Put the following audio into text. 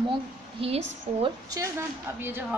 His four children. अब ये जो।